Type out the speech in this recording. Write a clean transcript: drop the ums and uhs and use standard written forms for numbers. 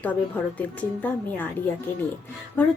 তবে ভরতের চিন্তা মেয়ে আরিয়াকে নিয়ে। ভরত।